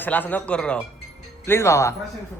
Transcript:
असं नको करू राव, प्लीज बाबा.